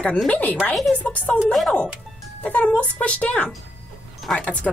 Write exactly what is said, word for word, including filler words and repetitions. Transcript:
Like a mini, right? He looks so little. They got him all squished down. All right, that's good.